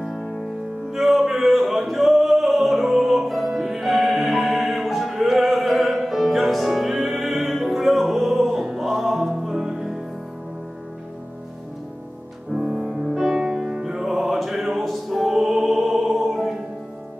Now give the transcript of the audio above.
Nebėra kelio į užvėrė skersinklevų lapai. Medžiai jau stovi.